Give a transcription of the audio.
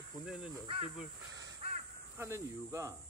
보내는 연습을 하는 이유가.